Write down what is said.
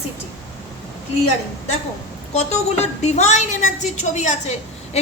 Clearing. দেখো কতগুলো divine এনার্জির ছবি আছে।